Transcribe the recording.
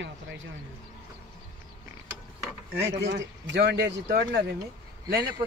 वापरायची. नाही, ते जॉन डिअरची तोडणार आहे मी लय नाही.